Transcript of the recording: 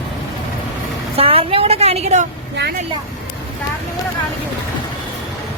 സാറിനെ കൂടെ കാണിക്കടോ, ഞാനല്ല, സാറിനെ കൂടെ കാണിക്കൂ.